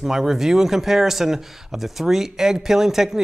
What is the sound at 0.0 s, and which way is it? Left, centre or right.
Speech, centre.